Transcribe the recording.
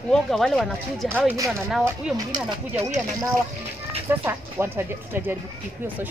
Kuoga, wale wanakuja, hao wengine wananawa, huyo mwingine anakuja, huyo ananawa. Sasa tutajaribu kukeep hiyo social.